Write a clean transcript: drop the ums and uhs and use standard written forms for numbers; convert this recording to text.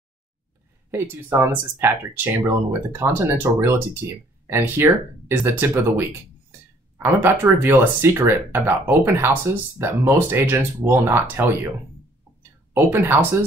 Hey Tucson, this is Patrick Chamberlain with the Continental Realty Team, and here is the tip of the week. I'm about to reveal a secret about open houses that most agents will not tell you. Open houses